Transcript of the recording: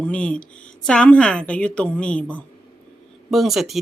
นี้ 35 ก็อยู่ตรงนี้บ่ เบิ่งสถิ